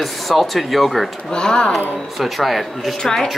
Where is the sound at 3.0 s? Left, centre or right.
Centre.